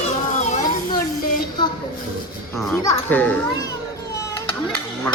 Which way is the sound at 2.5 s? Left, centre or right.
Centre.